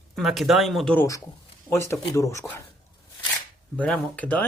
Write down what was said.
Накидаємо дорожку. Ось таку дорожку. Беремо, кидаємо.